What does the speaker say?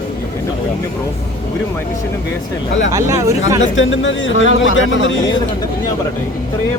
എന്റെ പൊന്നു ബ്രോ, ഒരു മനുഷ്യനും വേസ്റ്റ് അല്ല. അല്ല, ഒരു കണ്ടസ്റ്റന്റിന്റെ രീതിയിൽ കളിക്കാൻ വന്ന രീതിയിൽ. ഞാൻ പറയട്ടെ, ഇത്രയും.